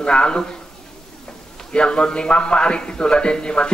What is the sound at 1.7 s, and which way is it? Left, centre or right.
Speech, left.